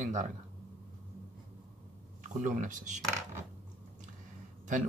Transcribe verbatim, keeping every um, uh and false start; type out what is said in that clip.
درجة، كلهم نفس الشيء. فنقول.